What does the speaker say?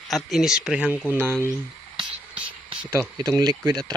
At inisprehan ko ng itong liquid.